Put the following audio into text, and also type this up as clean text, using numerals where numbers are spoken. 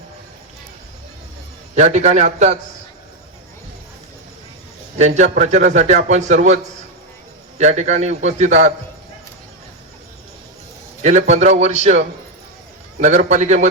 या ठिकाणी आत्ताच ज्यांच्या प्रचारासाठी आपण सर्वच या ठिकाणी उपस्थित आहात, गेले 15 वर्ष नगरपालिकेमध्ये.